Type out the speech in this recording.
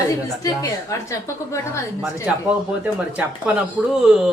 Mistake, వాడు చెప్పకపోవడం అది. మరి చెప్పకపోతే, మరి చెప్పనప్పుడు.